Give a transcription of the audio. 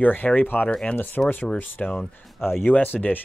Your Harry Potter and the Sorcerer's Stone US edition.